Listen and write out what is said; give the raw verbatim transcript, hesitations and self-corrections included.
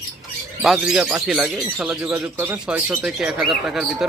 Budgerigar পাখি লাগে ইনশাল্লাহ যোগাযোগ করবেন। ছয়শো থেকে এক হাজার টাকার ভিতরে।